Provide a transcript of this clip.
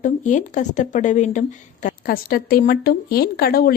ஏன் கஷ்டப்பட வேண்டும்? கஷ்டத்தை மட்டும் ஏன் கடவுள்?